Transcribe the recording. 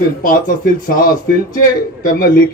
5 असतील, 6 असतील, जे त्यांना लेखी.